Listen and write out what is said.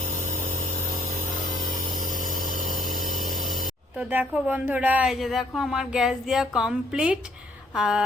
তো দেখো বন্ধুরা, এই যে দেখো আমার গ্যাস দেওয়া কমপ্লিট।